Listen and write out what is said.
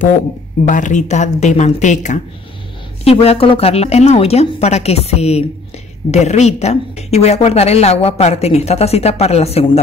Barrita de manteca y voy a colocarla en la olla para que se derrita y voy a guardar el agua aparte en esta tacita para la segunda.